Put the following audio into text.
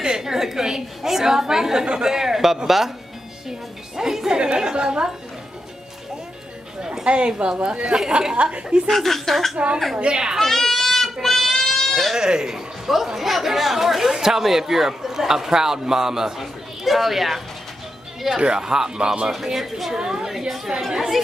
Hey, Bubba. Bubba. He said, hey, Bubba. Hey, Bubba. He says it so softly. Yeah. Hey. Both, yeah, they're short. Tell me if you're a proud mama. Oh, yeah. You're a hot mama. Yes, I am.